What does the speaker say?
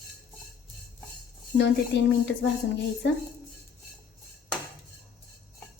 2 ते 3 मिनटंच भाजून घ्यायचं.